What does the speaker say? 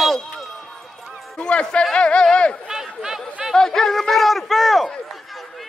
Hey, hey, hey, hey. Hey, get in the middle of the field.